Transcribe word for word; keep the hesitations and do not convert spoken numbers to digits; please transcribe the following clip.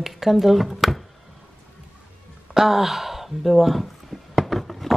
Candle. Ach, była.